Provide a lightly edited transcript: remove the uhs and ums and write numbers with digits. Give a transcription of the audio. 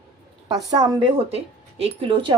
5-6 आंबे होते 1 किलोच्या.